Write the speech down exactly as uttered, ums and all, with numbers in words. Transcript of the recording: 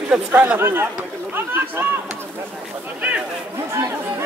Για τους κάνει να πούμε.